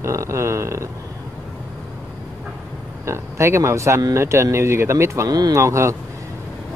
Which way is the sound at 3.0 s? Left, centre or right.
Right.